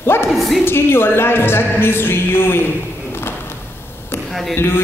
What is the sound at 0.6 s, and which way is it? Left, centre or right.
A woman's voice, left.